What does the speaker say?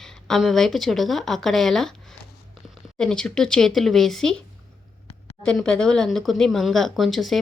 ఆమె వైపు చూడగా అక్కడ ఎలా? అతని చుట్టూ చేతులు వేసి అతని పెదవులు అందుకుంది మంగ. కొంచెంసేపు.